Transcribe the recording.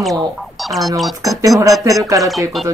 も使ってもらってるからということ。